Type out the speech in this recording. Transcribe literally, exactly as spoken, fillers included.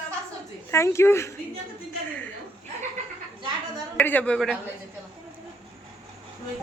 Thank you. বাড়ি যাবো এবারে।